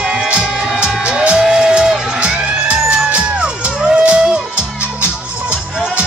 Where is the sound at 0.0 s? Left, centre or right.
Centre.